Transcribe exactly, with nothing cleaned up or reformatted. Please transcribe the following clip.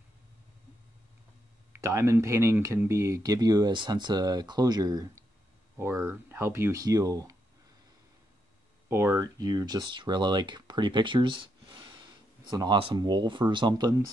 Diamond painting can be give you a sense of closure or help you heal, or you just really like pretty pictures. It's an awesome wolf or something.